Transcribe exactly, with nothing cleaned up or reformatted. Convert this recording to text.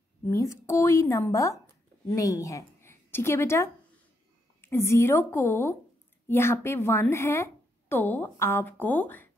Means कोई number नहीं है। ठीक है बेटा, ज़ीरो को यहाँ पे वन है तो आपको।